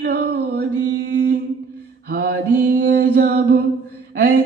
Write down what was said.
দিন হারিয়ে যাব।